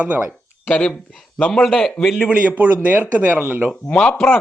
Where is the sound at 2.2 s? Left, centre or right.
Right.